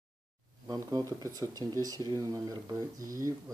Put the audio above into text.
Банкнота 500 тенге, серийный номер БИ.